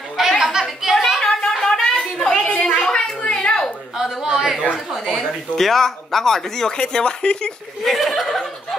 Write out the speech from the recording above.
Em cắm cả cái kia. Nó đã thổi đến số 20 đâu. Ờ đúng rồi, chưa thổi đến. Kìa, đang hỏi cái gì mà khét thế vậy?